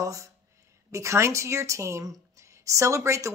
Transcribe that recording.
Be kind to your team. Celebrate the